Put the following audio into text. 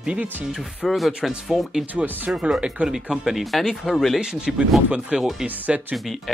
Ability to further transform into a circular economy company. And if her relationship with Antoine Frérot is said to be